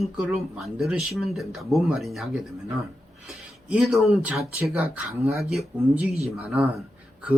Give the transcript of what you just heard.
걸로 만들으시면 됩니다. 뭔 말이냐 하게 되면은 이동 자체가 강하게 움직이지만은 그